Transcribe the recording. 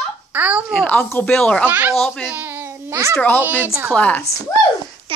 In Uncle Bill or Uncle Altman, Mr. Altman's class.